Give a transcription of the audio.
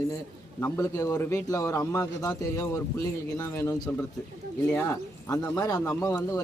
நம்மளுக்கு ஒரு வீட்டில் ஒரு அம்மாவுக்கு தான் தெரியும் ஒரு பிள்ளைங்களுக்கு என்ன வேணும்னு சொல்கிறது இல்லையா? அந்த மாதிரி அந்த அம்மா வந்து ஒரு.